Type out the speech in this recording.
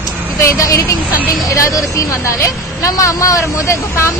இப்போ ஏதோ any something ஏதாவது ஒரு சீன் வந்தாலே நம்ம அம்மா வரும்போது இப்போ ஃபேமிலி.